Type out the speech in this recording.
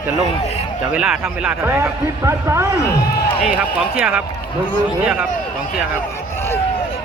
จะลงจะเวลาทำเวลาเท่าไหร่ครับ 80ผ่านไป นี่ครับกองเชียร์ครับกองเชียร์ครับกองเชียร์ครับ